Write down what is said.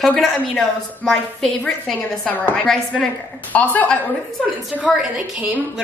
Coconut aminos, my favorite thing in the summer. Rice vinegar. Also, I ordered these on Instacart and they came.